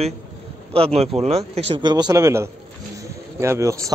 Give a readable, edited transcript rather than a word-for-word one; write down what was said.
Родной polni tekshirib ko'rib olsalar bo'ladi. Gap yo'q.